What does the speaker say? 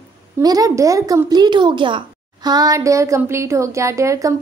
मेरा dare complete हो गया। हाँ, डेयर कंप्लीट हो गया, डेयर।